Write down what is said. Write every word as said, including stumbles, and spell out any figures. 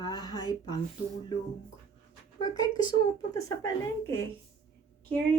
Bahay, pangtulog, or kahit gusto mo punta sa palengke. Carry.